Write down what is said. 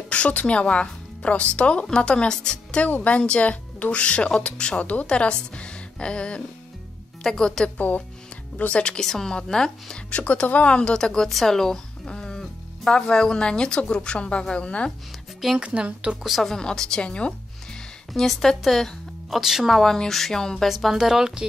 Przód miała prosto, natomiast tył będzie dłuższy od przodu. Teraz tego typu bluzeczki są modne. Przygotowałam do tego celu bawełnę, nieco grubszą bawełnę w pięknym turkusowym odcieniu. Niestety otrzymałam już ją bez banderolki.